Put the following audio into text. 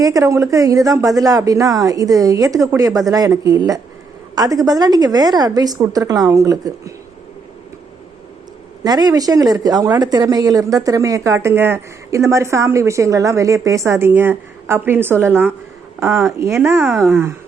கேட்குறவங்களுக்கு இதுதான் பதிலா அப்படின்னா இது ஏற்றுக்கக்கூடிய பதிலாக எனக்கு இல்லை. அதுக்கு பதிலாக நீங்கள் வேறு அட்வைஸ் கொடுத்துருக்கலாம் அவங்களுக்கு. நிறைய விஷயங்கள் இருக்குது. அவங்களான திறமைகள் இருந்தால் திறமையை காட்டுங்க, இந்த மாதிரி ஃபேமிலி விஷயங்களெல்லாம் வெளியே பேசாதீங்க அப்படின்னு சொல்லலாம். ஏன்னா